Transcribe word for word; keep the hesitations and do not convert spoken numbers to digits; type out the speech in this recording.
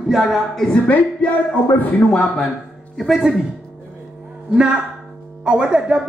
Biara edziban biara a ɔbɛfi no mu aba no, ebɛgye bi na ɔwɔ dɛ da.